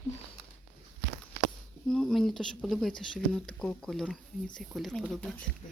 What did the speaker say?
Ну, мені то, що подобається, що він от такого кольору. Мені цей колір Мені подобається.